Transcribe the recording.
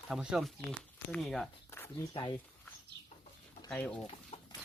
ท่านผู้ชมนี่ตัวนี้ก็จะมีไก่ ไก่อก